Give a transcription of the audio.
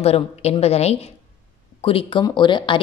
வரும் என்பதனை குறிக்கும் ஒரு.